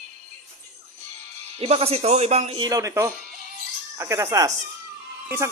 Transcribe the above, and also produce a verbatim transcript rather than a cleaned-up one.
Iba kasi to, ibang ilaw nito. Akit taas. Isang